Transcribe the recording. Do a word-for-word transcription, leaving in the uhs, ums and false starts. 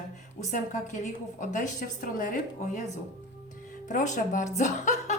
Ósemka kielichów, odejście w stronę ryb. O Jezu. Proszę bardzo.